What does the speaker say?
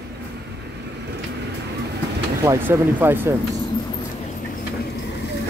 It's like 75 cents.